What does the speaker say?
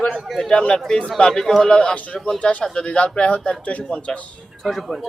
এটা আপনার piece barbecue হলো 850, আর যদি জাল ফ্রাই হয় তাহলে 650। 650।